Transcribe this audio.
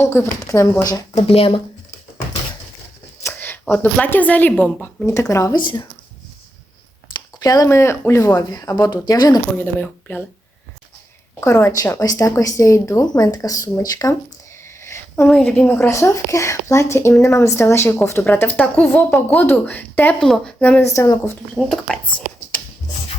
Голкою проткнем, боже, проблема. От, ну плаття взагалі бомба. Мені так нравится. Купляли ми у Львові або тут. Я вже не пам'ятаю, де ми його купляли. Коротше, ось так ось я йду. У мене така сумочка. Мої любимі кроссовки, плаття, і мене мама заставила ще й кофту брати. В таку во погоду, тепло, вона мене заставила кофту брати. Ну то капець.